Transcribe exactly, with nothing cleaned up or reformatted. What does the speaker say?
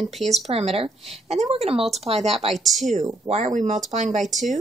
P is perimeter. And then we're going to multiply that by two. Why are we multiplying by two?